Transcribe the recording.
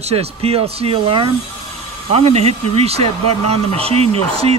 It says PLC alarm. I'm going to hit the reset button on the machine. You'll see